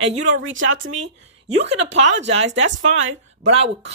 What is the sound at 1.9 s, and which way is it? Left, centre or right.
Speech, right.